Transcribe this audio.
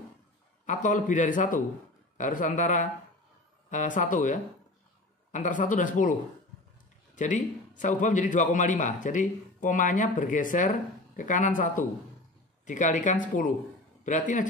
atau lebih dari 1. Harus antara 1 ya. Antara 1 dan 10. Jadi saya ubah menjadi 2,5. Jadi komanya bergeser ke kanan 1 dikalikan 10. Berarti